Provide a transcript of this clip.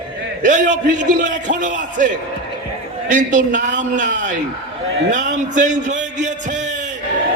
এই অফিসগুলো এখনো আছে, কিন্তু নাম নাই, নাম চেঞ্জ হয়ে গিয়েছে।